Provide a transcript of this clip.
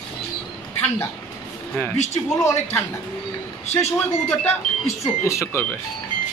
ঠান্ডা, হ্যাঁ, বৃষ্টি পড়লো অনেক ঠান্ডা, সে সময় কবুতরটা স্ট্রোক করবে।